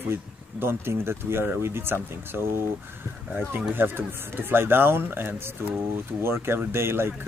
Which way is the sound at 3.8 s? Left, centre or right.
Right.